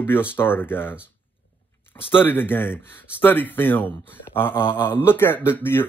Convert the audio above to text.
Be a starter, guys. Study the game. Study film. Look at